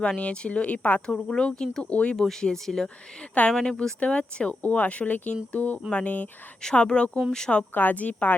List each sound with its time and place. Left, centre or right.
0.0 s speech: centre
2.1 s a woman's voice: centre
6.6 s speech: centre
7.7 s a woman's voice: left